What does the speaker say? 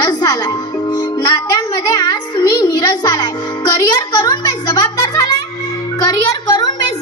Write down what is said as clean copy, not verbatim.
झालाय. नात्यांमध्ये आज तुम्ही नीरस झालाय. करिअर करून बेजबाबदार झालाय. करिअर करून.